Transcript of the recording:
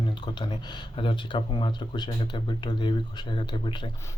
ನಿಂತ್ಕೋತಾನೆ. ಅದು ಅವ್ರ ಚಿಕ್ಕಪ್ಪಂಗೆ ಮಾತ್ರ ಖುಷಿ ಆಗುತ್ತೆ ಬಿಟ್ಟು, ದೇವಿ ಖುಷಿ ಆಗುತ್ತೆ ಬಿಟ್ಟರೆ.